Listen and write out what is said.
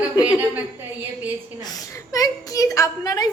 Madam একটা ইয়ে পেয়েছি না। কি আপনারাই।